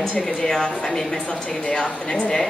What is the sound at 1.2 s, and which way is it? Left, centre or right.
Speech, left.